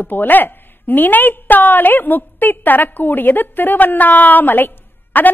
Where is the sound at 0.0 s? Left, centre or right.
Left.